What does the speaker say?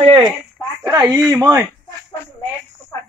Peraí, mãe.